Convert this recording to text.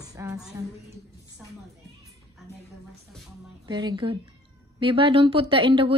Awesome. I leave some of it. I make the rest up on my own. Very good. Biba, don't put that in the wood.